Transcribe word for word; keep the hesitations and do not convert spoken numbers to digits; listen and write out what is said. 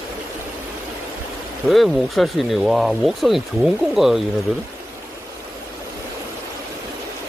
왜 목샷이니? 와, 목성이 좋은 건가, 얘네들은?